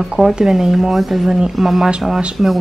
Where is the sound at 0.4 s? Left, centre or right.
Centre.